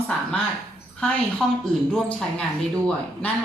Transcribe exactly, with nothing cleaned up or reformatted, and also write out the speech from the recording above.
สามารถให้ห้องอื่นร่วมใช้งานได้ด้วยนั่น